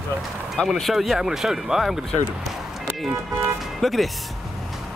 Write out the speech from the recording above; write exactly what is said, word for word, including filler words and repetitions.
I'm gonna show, yeah, I'm gonna show them, all right? I'm gonna show them. I mean, look at this.